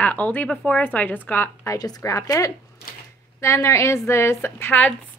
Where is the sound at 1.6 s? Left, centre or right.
Left.